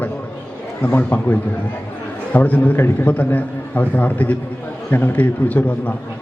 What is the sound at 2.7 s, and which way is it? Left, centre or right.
Speech, left.